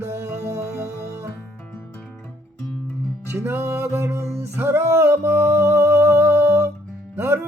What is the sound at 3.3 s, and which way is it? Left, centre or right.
Music, right.